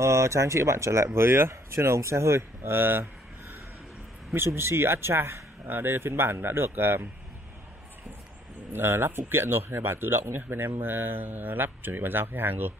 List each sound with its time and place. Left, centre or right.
0.0 s speech: right
1.5 s speech: right
4.3 s speech: right
8.7 s speech: right